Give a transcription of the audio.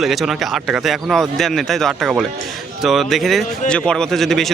লেগেছে ওনাকে 8 টাকা, তো এখনও দেননি, তাই তো 8 টাকা বলে। তো দেখে নিন যে পরবর্তী যদি বেশি।